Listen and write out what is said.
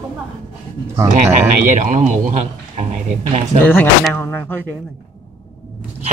Thằng này giai đoạn nó muộn hơn, thằng này thì nó đang sớm. Thằng anh đang thoái triển này.